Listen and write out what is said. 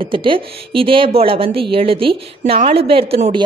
எடுத்துட்டு இதே போல் வந்து எழுதி 4 பேர்த்தினுடைய.